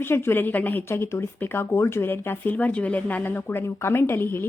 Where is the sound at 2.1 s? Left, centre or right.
Left.